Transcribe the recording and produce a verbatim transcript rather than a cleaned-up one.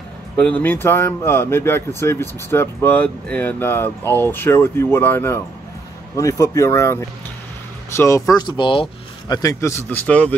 But in the meantime, uh, maybe I can save you some steps, bud, and uh, I'll share with you what I know. Let me flip you around here. So first of all, I think this is the stove that